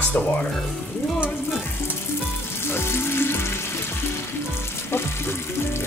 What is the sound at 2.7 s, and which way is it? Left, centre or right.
Frying, left.